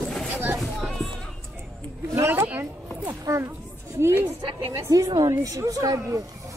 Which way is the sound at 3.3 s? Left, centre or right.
Right.